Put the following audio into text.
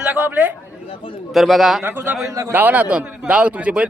दाखव आपले. तर बघा, दावा ना, दावा तुमचे बैल.